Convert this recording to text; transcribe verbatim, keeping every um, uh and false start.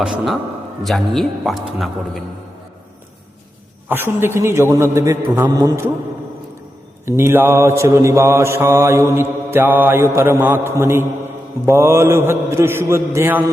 বাসনা জানিয়ে প্রার্থনা করবেন। আসুন দেখে নিই জগন্নাথ দেবের প্রণাম মন্ত্র। নীলাচল নিবাসায় নিত্যায় পরমাত্মনে বলভদ্র সুভদ্রাং।